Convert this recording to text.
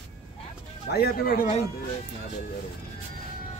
भाई happy birthday भाई।